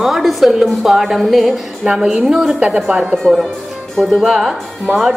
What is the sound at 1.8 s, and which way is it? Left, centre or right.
A woman's voice, centre.